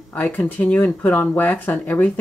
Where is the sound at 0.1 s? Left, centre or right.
Left.